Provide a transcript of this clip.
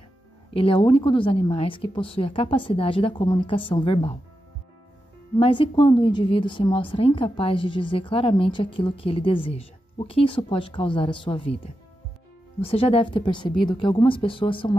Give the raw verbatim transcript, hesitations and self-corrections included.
Ele é o único dos animais que possui a capacidade da comunicação verbal. Mas e quando o indivíduo se mostra incapaz de dizer claramente aquilo que ele deseja? O que isso pode causar à sua vida? Você já deve ter percebido que algumas pessoas são